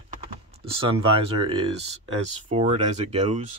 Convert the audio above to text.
The sun visor is as forward as it goes.